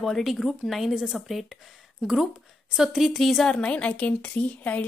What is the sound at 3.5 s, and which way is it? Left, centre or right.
A woman's voice, centre.